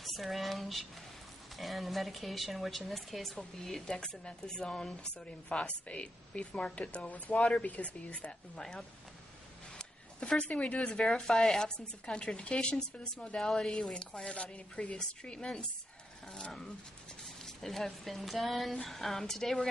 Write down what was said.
Syringe, and the medication, which in this case will be dexamethasone sodium phosphate. We've marked it though with water because we use that in lab. The first thing we do is verify absence of contraindications for this modality. We inquire about any previous treatments that have been done. Today we're